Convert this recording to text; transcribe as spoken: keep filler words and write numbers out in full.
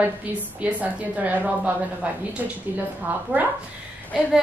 Pis pjesa tjetër e rrobave në valixhe që t'i lë të hapura. Edhe.